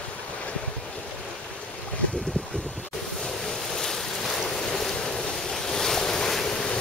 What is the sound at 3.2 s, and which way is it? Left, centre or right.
Waves, centre.